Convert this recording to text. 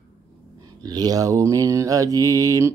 ليوم عظيم.